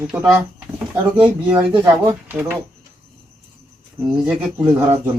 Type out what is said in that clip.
জুতোটা একটু ওই বিয়ে বাড়িতে যাবো, একটু নিজেকে তুলে ধরার জন্য।